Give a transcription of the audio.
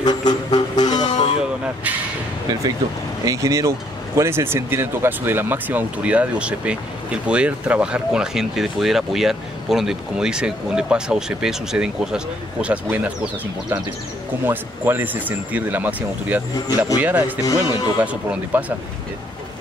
Que hemos podido donar. Perfecto. Ingeniero, ¿cuál es el sentir en todo caso de la máxima autoridad de OCP, el poder trabajar con la gente, de poder apoyar por donde, como dice, donde pasa OCP suceden cosas, cosas buenas, cosas importantes? ¿Cuál es el sentir de la máxima autoridad, el apoyar a este pueblo en todo caso por donde pasa?